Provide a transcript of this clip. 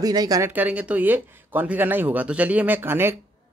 अभी नहीं कनेक्ट करेंगे तो ये कॉन्फ़िगर नहीं होगा। तो चलिए मैं कनेक्ट।